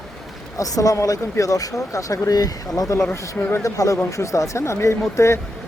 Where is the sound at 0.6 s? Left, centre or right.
Left.